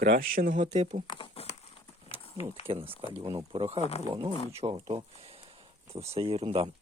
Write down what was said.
Покращеного типу. Ну, таке на складі воно в порохах було, ну нічого, то все ерунда.